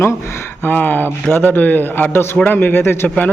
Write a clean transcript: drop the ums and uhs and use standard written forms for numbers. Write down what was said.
Brother address కూడా మీకైతే చెప్పాను.